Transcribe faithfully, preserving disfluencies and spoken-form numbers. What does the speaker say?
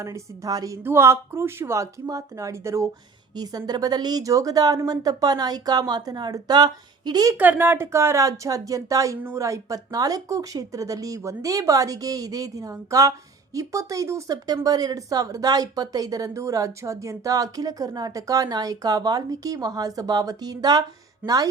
ನಡೆಸಿದ್ದಾರೆ ಎಂದು ಆಕ್ರೋಶವಾಗಿ ಮಾತನಾಡಿದರು. ಈ ಸಂದರ್ಭದಲ್ಲಿ ಜೋಗದ ಹನುಮಂತಪ್ಪ ನಾಯಕ ಮಾತನಾಡುತ್ತಾ, ಇಡೀ ಕರ್ನಾಟಕ ರಾಜ್ಯಾದ್ಯಂತ ಇನ್ನೂರ ಇಪ್ಪತ್ನಾಲ್ಕು ಕ್ಷೇತ್ರದಲ್ಲಿ ಒಂದೇ ಬಾರಿಗೆ ಇದೇ ದಿನಾಂಕ ಇಪ್ಪತ್ತೈದು ಸೆಪ್ಟೆಂಬರ್ ಎರಡು ಸಾವಿರದ ಇಪ್ಪತ್ತೈದರಂದು ರಾಜ್ಯಾದ್ಯಂತ ಅಖಿಲ ಕರ್ನಾಟಕ ನಾಯಕ ವಾಲ್ಮೀಕಿ ಮಹಾಸಭಾ ವತಿಯಿಂದ ನಾಯಕ.